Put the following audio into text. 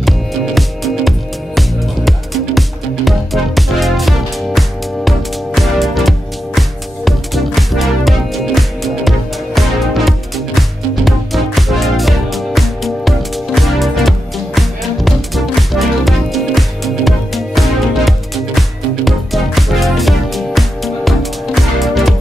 (no speech)